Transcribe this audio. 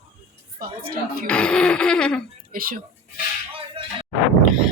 Fast and Furious. Yashu.